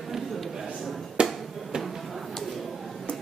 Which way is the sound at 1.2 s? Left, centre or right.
Right.